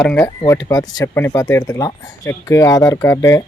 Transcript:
பாருங்கள், ஓட்டி பார்த்து செக் பண்ணி பார்த்து எடுத்துக்கலாம். செக்கு, ஆதார் கார்டு.